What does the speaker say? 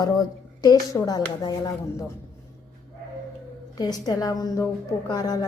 రోజు టేస్ట్ చూడాలి కదా ఎలా ఉందో, టేస్ట్ ఎలా ఉందో, ఉప్పు కారాలు.